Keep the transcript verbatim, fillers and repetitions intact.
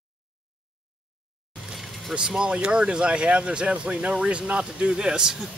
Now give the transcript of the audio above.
For as small a yard as I have, there's absolutely no reason not to do this.